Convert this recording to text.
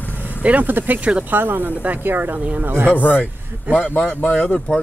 They don't put the picture of the pylon in the backyard on the MLS. Right. My other part.